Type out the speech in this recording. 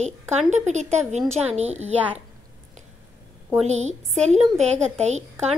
கண்டுபிடித்த விஞ்ஞானி யார்? ஒளி செல்லும் வேகத்தை.